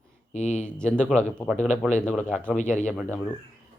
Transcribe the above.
ഈ ജന്തുക്കളൊക്കെ, ഇപ്പോൾ പട്ടികളെ പോലുള്ള ജന്തുക്കളൊക്കെ ആക്രമിക്കാതിരിക്കാൻ വേണ്ടി നമ്മൾ.